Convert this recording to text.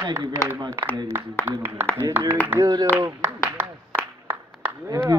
Thank you very much, ladies and gentlemen. Thank you very much. Didgeridoo. If you